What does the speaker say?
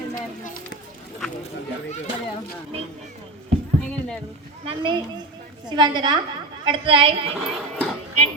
നന്ദി ശിവാഞ്ജന. അടുത്തതായി.